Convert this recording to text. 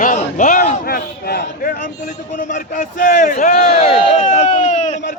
আমতলীতে কোনো মার্কা আছে? তালতলীতে কোনো মার্কা?